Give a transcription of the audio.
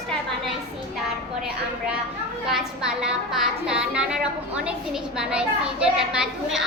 বানাইছি, তারপরে আমরা গাছপালা, পাতা, নানা রকম অনেক জিনিস বানাইছি, যেটার মাধ্যমে।